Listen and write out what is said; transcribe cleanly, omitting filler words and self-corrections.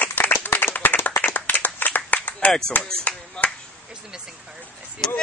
Excellent. Here's the missing card. I see.